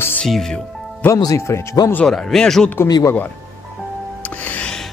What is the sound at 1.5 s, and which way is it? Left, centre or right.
Speech, left.